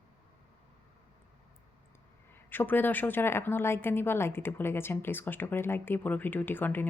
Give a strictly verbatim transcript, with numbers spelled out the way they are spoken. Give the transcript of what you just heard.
সুপ্রিয় দর্শক, যারা এখনও লাইক দেননি বা লাইক দিতে ভুলে গেছেন, প্লিজ কষ্ট করে লাইক দিয়ে পুরো ভিডিওটি কন্টিনিউ।